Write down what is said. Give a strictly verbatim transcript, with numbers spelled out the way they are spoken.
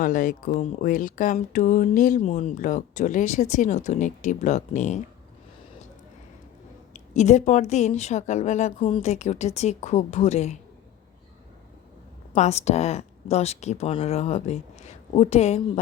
আলাইকুম, welcome to Nilmoon blog. চলে এসেছি নতুন একটি ব্লগ নিয়ে। ঈদের পরদিন সকালবেলা ঘুম থেকে উঠেছি খুব ভোরে, পাঁচটা দশ কি পনেরো হবে। উঠে।